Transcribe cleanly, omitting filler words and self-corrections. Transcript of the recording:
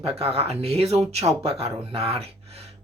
ဘက်ကကအနည်းဆုံး6ပတ်ကတော့နားတယ်။